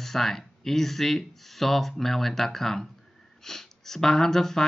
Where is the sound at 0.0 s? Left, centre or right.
Centre.